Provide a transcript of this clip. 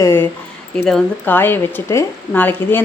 இதை வந்து காய வச்சுட்டு நாளைக்கு இதே.